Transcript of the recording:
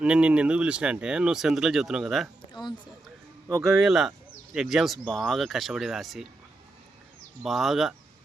నేను నిన్ను ఎందుకు పిలిచిన అంటే, నువ్వు 7th class చదువుతున్నావు కదా? అవును సార్. ఒకవేళ ఎగ్జామ్స్ బాగా కష్టపడి రాసి బాగా.